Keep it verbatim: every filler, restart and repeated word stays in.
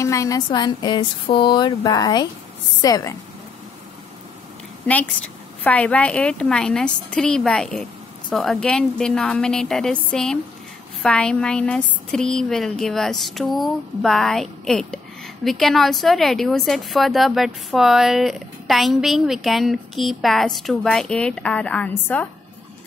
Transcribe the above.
Minus one is four by seven. Next, five by eight minus three by eight. So again denominator is same. five minus three will give us two by eight. We can also reduce it further, but for time being we can keep as two by eight our answer.